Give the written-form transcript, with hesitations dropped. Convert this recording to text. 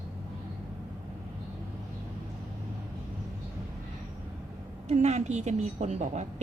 นานๆทีจะมีคนบอกว่า